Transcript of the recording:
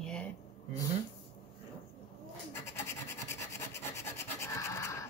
Yeah. Mm-hmm.